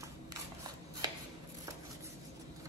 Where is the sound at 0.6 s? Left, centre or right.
Centre.